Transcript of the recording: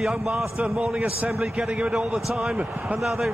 Young Master and Morning Assembly getting it all the time, and now they